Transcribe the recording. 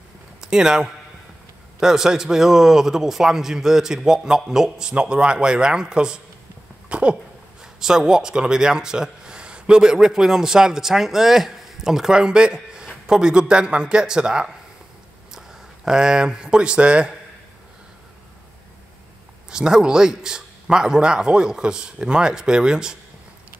You know, don't say to me, oh, the double flange inverted what not nuts, not the right way round, because so what's going to be the answer? A little bit of rippling on the side of the tank there, on the chrome bit. Probably a good dent man get to that. But it's there. There's no leaks. Might have run out of oil, because in my experience,